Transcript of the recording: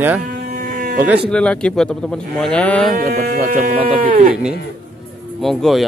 Ya. Oke, sekali lagi buat teman-teman semuanya yang baru saja menonton video ini, monggo ya.